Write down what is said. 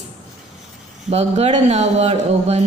બગડ નવડ.